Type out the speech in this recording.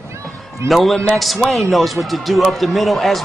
Nolan McSwain knows what to do up the middle as